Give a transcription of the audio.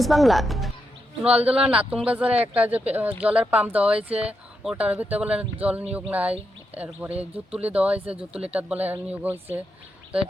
বাংলা। নোয়ালজলা নাতুং বাজারে একটা যে জলের পাম্প দেওয়া হয়েছে, ওটার ভিতরে বলে জল নিয়োগ নাই। এরপরে জুতুলি দেওয়া হয়েছে, জুতুলিটা বলে নিয়োগ হয়েছে। তো।